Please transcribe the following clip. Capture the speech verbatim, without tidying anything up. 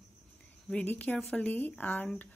Really carefully and.